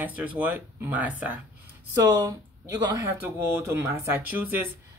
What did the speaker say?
Masters what? Massa. So you're gonna have to go to Massachusetts.